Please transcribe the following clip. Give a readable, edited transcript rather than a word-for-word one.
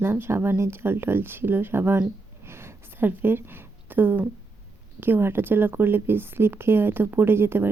সাবানের জল টল ছিল, সাবান সার্ফের। তো কেউ হাঁটাচলা করলে স্লিপ খেয়ে হয়তো পড়ে যেতে পারে।